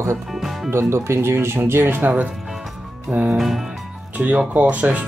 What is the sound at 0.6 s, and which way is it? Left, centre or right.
Speech, right.